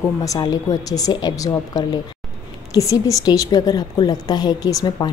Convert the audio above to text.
को, मसाले को अच्छे से एब्जॉर्ब कर ले। किसी भी स्टेज पे अगर आपको लगता है कि इसमें पानी